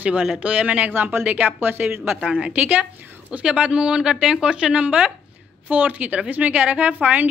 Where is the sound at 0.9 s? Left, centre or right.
Right.